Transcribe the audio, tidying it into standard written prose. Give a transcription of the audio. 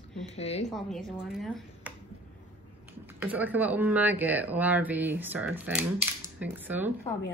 Okay. Probably is a worm now. Is it like a little maggot larvae sort of thing? I think so. Probably.